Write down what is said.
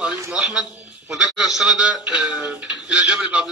علي بن أحمد، وذكر السند إلى جابر بن عبد.